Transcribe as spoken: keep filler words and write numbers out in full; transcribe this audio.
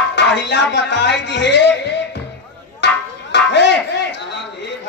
पहिला बताई दिहे। हे।